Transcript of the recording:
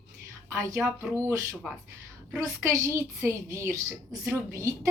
А я прошу вас, розкажіть цей віршик, зробіть.